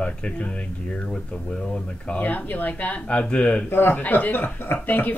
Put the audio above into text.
Kicking it in gear with the wheel and the cog. Yeah, you like that? I did. I did. Thank you.